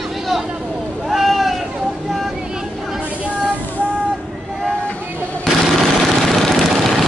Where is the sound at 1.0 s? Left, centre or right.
Centre.